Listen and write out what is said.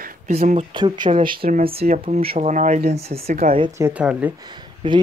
Bizim bu Türkçeleştirmesi yapılmış olan Aylin sesi gayet yeterli.